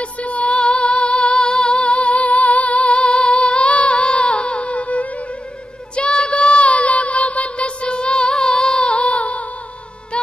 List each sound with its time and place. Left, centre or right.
0.0 s music: left
5.9 s a sound: left
10.1 s music: left